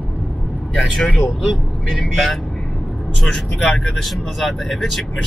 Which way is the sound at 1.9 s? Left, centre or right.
Centre.